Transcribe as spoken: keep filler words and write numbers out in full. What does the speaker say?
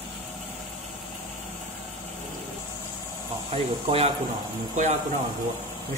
好，还有一个高压故障，我们高压故障的时候，我们。